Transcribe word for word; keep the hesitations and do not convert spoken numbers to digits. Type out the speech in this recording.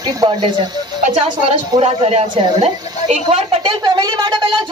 Birthday છે, પચાસ વર્ષ પૂરા કર્યા છે એમણે. એકવાર પટેલ ફેમિલી માટે પહેલા.